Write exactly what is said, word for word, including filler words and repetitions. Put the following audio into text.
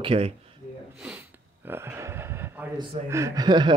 Okay. Yeah. I just saying that.